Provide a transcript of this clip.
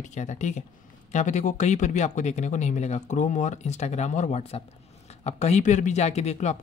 किया था, ठीक है। यहाँ पे देखो कहीं पर भी आपको देखने को नहीं मिलेगा क्रोम और इंस्टाग्राम और व्हाट्सएप। आप कहीं पर भी जाके देख लो।